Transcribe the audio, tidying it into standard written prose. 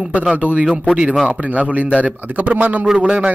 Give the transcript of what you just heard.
34 தொகுதியிலும் போட்டியிடுவேன் அப்படின்னு சொல்லியிருந்தாரு. அதுக்கப்புறமா நம்மளோட உலக.